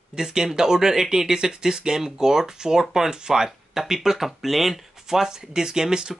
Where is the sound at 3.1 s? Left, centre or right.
Right.